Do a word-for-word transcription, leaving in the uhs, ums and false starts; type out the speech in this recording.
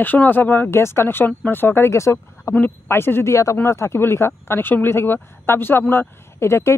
কানেকশ্যনো আছে আপোনাৰ, gas connection, মানে চৰকাৰী গেছৰ আপুনি পাইছে যদি ইয়াত আপোনাৰ থাকিব লিখা, কানেকশ্যন বুলি থাকিব। তাৰপিছত আপোনাৰ এতিয়া।